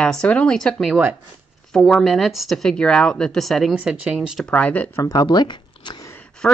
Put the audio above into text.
So it only took me, what, 4 minutes to figure out that the settings had changed to private from public.